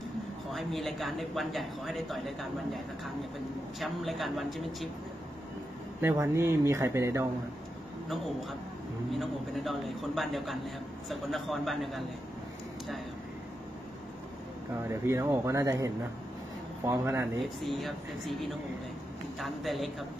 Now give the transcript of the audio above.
ขอให้มีรายการใน ONE ใหญ่ขอให้ได้ต่อยรายการ ONE ใหญ่สักครั้งอยากเป็นแชมป์รายการ ONE Championship ใน ONE นี่มีใครเป็นไอดอลบ้างครับ น้องโอครับ มีน้องโอเป็นไอดอลเลย คนบ้านเดียวกันเลยครับสกลนครบ้านเดียวกันเลย ใช่ครับ ก็เดี๋ยวพี่น้องโอก็น่าจะเห็นนะฟอร์มขนาดนี้ FC ครับ FC พี่น้องโอเลยติดตามตั้งแต่เล็กครับ